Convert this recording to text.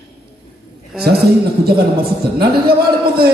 Sasa hii inakujaga na mafuta. Na rĩrĩa warĩ.